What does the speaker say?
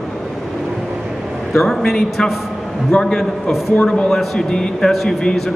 There aren't many tough, rugged, affordable SUVs that